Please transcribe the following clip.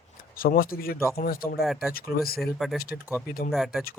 সমস্ত কিছু ডকুমেন্টস তোমরা অ্যাটাচ করবে, self attested copy তোমরা অ্যাটাচ।